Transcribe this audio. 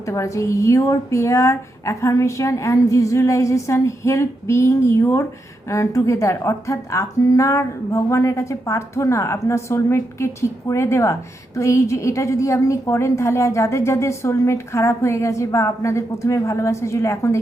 পারা। Your prayer, affirmation and visualization help bring your together. অর্থাৎ আপনার ভগবানের কাছে প্রার্থনা, আপনার সোলমেটকে ঠিক করে দেওয়া। তো এই যে এটা যদি আপনি করেন, তাহলে যাদের যাদের সোলমেট খারাপ হয়ে গেছে বা আপনাদের প্রথমে ভালোবাসা ছিল, এখন।